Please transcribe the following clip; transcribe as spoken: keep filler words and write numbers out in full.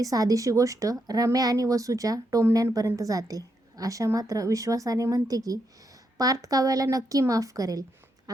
ही साधीशी गोष्ट रम्या आणि वसूच्या टोमण्यांपर्यंत जाते. आशा मात्र विश्वासाने म्हणते की पार्थ काव्याला नक्की माफ करेल.